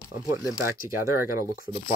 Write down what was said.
I'm putting it back together. I gotta look for the